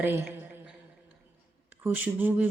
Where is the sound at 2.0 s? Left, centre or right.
Right.